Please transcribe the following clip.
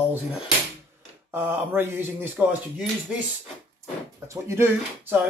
Holes in it. I'm reusing this, guys, to use this. That's what you do. So.